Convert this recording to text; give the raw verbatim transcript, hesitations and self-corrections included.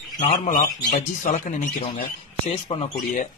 நார்மலாக பஜ்ஜீஸ் வளர்க்க நினைக்கிறவங்க ஃபேஸ் பண்ணக்கூடிய